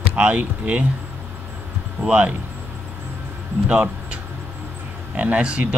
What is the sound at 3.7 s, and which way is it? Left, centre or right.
Speech, right.